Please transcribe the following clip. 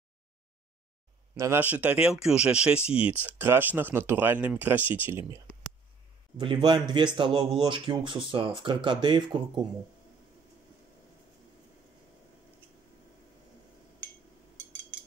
На нашей тарелке уже 6 яиц, крашенных натуральными красителями. Вливаем 2 столовые ложки уксуса в каркаде и в куркуму.